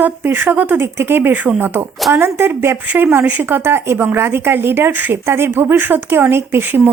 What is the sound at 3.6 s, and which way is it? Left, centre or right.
Speech, right.